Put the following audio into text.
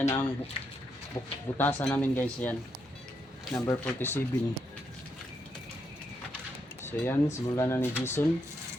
Yan ang butasan namin, guys, yan. Number 47. So yan, simulan na ni Jason.